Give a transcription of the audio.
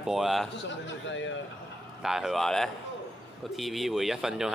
波啦，但係佢話咧個 TV 會1分鐘。